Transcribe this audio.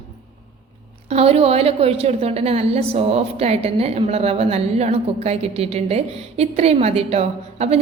ആ ഒരു ഓയിലൊക്കെ ഒഴിച്ചു കൊടുത്തുകൊണ്ട് തന്നെ നല്ല സോഫ്റ്റായിട്ട് തന്നെ നമ്മളെ റവ നല്ലോണം കുക്കായി കിട്ടിയിട്ടുണ്ട്. ഇത്രയും മതി കേട്ടോ. അപ്പോൾ.